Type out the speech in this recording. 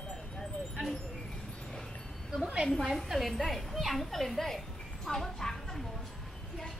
อัน ก็มึงเล่นหวยมึงก็เล่นได้ มึงหยังมึงก็เล่นได้ เขาว่าฉากก็ต้องบอกเสีย